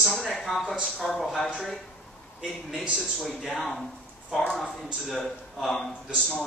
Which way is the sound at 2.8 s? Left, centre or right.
Centre.